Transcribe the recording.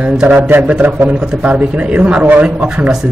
যারা দেখবে তারা কমেন্ট করতে পারবে কিনা, এরকম আরও অনেক অপশন আছে।